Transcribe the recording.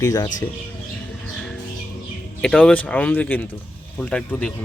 আছে। এটাও বেশ আনন্দের কিন্তু, ফুলটা একটু দেখুন।